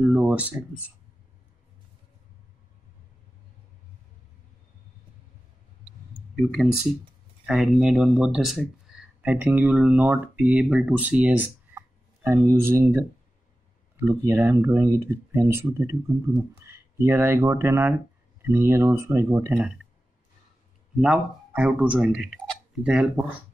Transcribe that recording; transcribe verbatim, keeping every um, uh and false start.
Lower side also. You can see I had made on both the side. I think you will not be able to see as I am using the look here, I am drawing it with pen so that you come to know. Here I got an arc and here also I got an arc. Now I have to join that with the help of